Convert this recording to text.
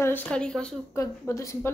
Sekali kau suka, betul simple.